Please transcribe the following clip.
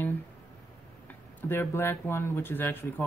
Their black one, which is actually called